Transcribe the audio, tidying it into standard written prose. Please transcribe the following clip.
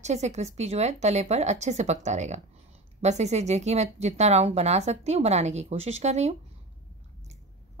अच्छे से क्रिस्पी जो है तले पर अच्छे से पकता रहेगा। बस इसे देखिए मैं जितना राउंड बना सकती हूँ बनाने की कोशिश कर रही हूँ।